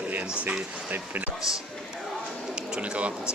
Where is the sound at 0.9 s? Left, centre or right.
Right.